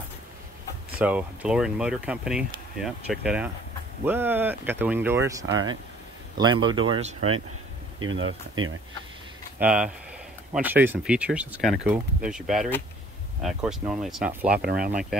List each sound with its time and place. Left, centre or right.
0.9 s speech: centre; by 7.2 s right
7.2 s speech: right
9.6 s speech: centre
14.6 s speech: right